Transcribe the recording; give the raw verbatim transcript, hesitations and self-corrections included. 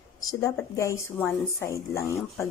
So, dapat guys, one side lang yung pag